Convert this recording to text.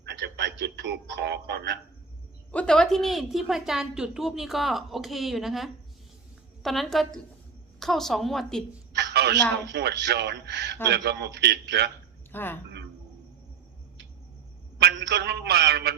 อาจจะไปจุดธูปขอเขานะ โอ้แต่ว่าที่นี่ที่พระอาจารย์จุดธูปนี่ก็โอเคอยู่นะคะ ตอนนั้นก็เข้าสองงวดติด เข้าสองงวดซ้อน ค่ะ แล้วก็มาผิดแล้ว ค่ะ มันก็ต้องมามัน